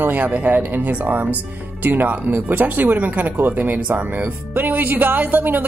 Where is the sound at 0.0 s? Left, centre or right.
Right.